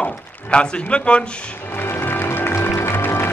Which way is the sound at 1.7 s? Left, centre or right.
Left.